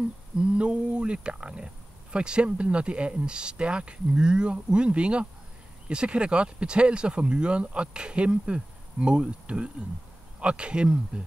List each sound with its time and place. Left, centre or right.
0.4 s speech: right